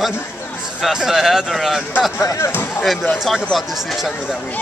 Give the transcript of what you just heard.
As fast as I had to run. And talk about this, the excitement of that win.